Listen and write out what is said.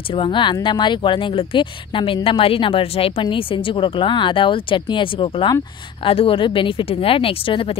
வச்சுருவாங்க. அந்த மாதிரி குழந்தைங்களுக்கு நம்ம இந்த மாதிரி நம்ம ட்ரை பண்ணி செஞ்சு கொடுக்கலாம். அதாவது சட்னி அரைச்சி கொடுக்கலாம். அது ஒரு பெனிஃபிட்டுங்க. நெக்ஸ்ட் வந்து.